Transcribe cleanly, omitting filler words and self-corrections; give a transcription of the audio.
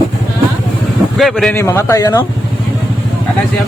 Okay, pwede ni mamatay ano? Kana siya.